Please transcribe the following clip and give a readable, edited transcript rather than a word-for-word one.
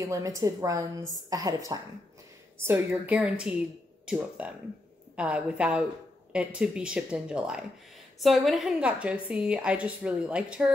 Limited runs ahead of time. So you're guaranteed two of them without it to be shipped in July. So I went ahead and got Jocy. I just really liked her.